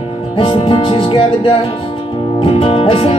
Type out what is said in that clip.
As the pictures gather dust, as the